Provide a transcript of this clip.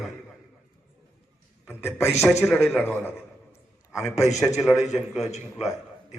पण ते पैशाची लढाई लढवावं लागेल. आम्ही पैशाची लढाई जिंकलो आहे. ती.